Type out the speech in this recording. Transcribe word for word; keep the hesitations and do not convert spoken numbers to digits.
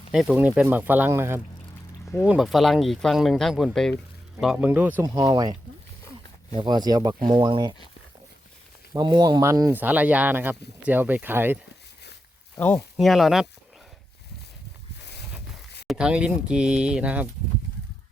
ในถุงนี้เป็นหมักฝรั่งนะครับ พูนบักฝรั่งอีกฝั่งหนึ่งทางพุ่นไปเลาะเบิ่งดูซุ่มฮอไว้ เดี๋ยวพอเสียวบักม่วงนี่ มะม่วงมันสารยานะครับเสียวไปขาย เอ้าเฮียเหรอนัด มีทั้งลิ้นกีนะครับ